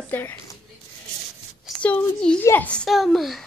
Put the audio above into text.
There. So yes.